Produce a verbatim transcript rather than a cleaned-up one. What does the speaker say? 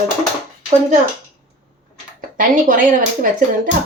வச்சு கொஞ்சம் தண்ணி குறையிற வரைக்கும் வச்சுருந்துட்டு.